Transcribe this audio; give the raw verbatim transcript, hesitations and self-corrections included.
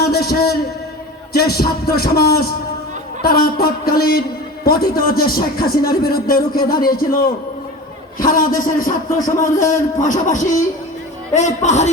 বাংলাদেশের যে ছাত্র সমাজ, তারা তৎকালীন পতিত যে শেখ হাসিনার বিরুদ্ধে রুখে দাঁড়িয়েছিল, সারা দেশের ছাত্র সমাজের পাশাপাশি এই পাহাড়ি।